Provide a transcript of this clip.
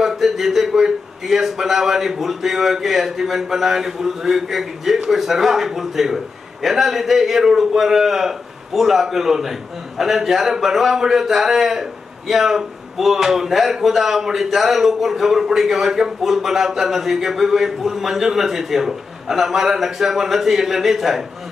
વખતે જે તે કોઈ ટીએસ બનાવવાની ભૂલ થઈ હોય કે એસ્ટિમેટ બનાવવાની ભૂલ થઈ હોય કે જે કોઈ સર્વેની ભૂલ થઈ હોય, એના લીધે એ રોડ ઉપર પુલ આપેલો નહીં. અને જ્યારે બનવા મળ્યો ત્યારે અહીંયા નહેર ખોદાવા મળી, ત્યારે લોકોને ખબર પડી કે હવે કેમ પુલ બનાવતા નથી, કે ભાઈ પુલ મંજૂર નથી થયેલો અને અમારા નકશામાં નથી એટલે નહીં થાય.